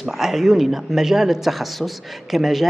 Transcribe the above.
أعيننا مجال التخصص كمجال.